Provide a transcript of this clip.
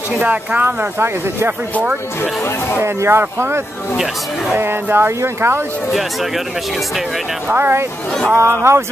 Michigan.com, and I'm talking, is it Jeffrey Board? Yeah. And you're out of Plymouth? Yes. And are you in college? Yes, I go to Michigan State right now. All right. How was